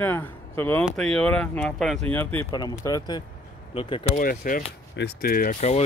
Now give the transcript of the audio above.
Mira, saludándote y ahora nomás para enseñarte y para mostrarte lo que acabo de hacer. Acabo